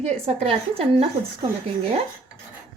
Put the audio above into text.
ಸಕ್ಕರೆ ಹಾಕಿ ಚೆನ್ನಾಗಿ ಕುದಿಸ್ಕೊಬೇಕು ಹಿಂಗೆ.